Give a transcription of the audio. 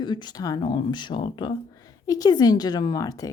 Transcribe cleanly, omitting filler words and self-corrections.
3 tane olmuş oldu. 2 zincirim var.